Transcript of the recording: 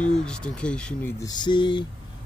Just in case you need to see.